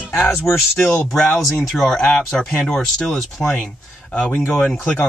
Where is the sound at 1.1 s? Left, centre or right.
Centre.